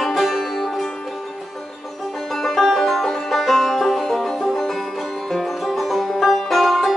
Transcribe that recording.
(no speech)